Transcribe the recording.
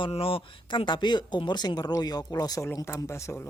Ngono kan, tapi umur sing weruh ya kula solong tambah solong.